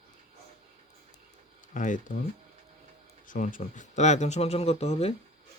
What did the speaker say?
আয়তন সমান সমান, তাহলে আয়তন সমান সমান কত হবে?